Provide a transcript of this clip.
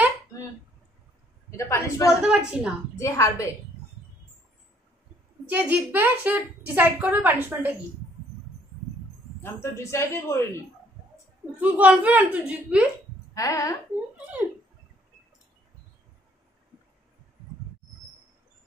এটা পানিশমেন্ট। বলতে পারছি না। যে হারবে, যে জিতবে সে ডিসাইড করবে পানিশমেন্টটা কি। আমি তো ডিসাইডই করিনি। তুই কনফিডেন্ট তুই জিতবি? হ্যাঁ।